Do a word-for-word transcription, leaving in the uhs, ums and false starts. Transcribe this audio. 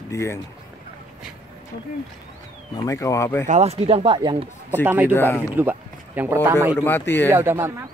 Dieng. Namanya kawah apa? Kawah Sikidang, Pak, yang pertama itu, Pak, di situ, Pak. Yang pertama itu. oh, udah, Udah mati ya? Iya, udah mati.